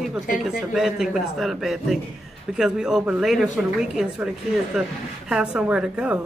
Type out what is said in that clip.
People think it's a bad thing, but it's not a bad thing because we open later for the weekends for the kids to have somewhere to go.